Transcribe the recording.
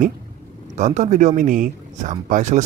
Tonton video Om ini sampai selesai.